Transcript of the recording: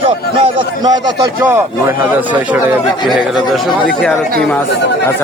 9600। 9600 টাকা বিক্রি হয়ে গেল। দর্শক, দেখি আরো কি মাছ আছে।